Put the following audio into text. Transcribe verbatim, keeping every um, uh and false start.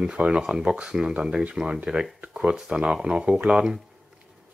Fall noch unboxen und dann denke ich mal direkt kurz danach auch noch hochladen.